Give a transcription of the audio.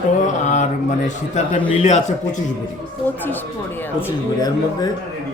আর মানে সীতাটা মিলে আছে 25 ভরি। 25 ভরি আছে। 25 ভরি, এর মধ্যে।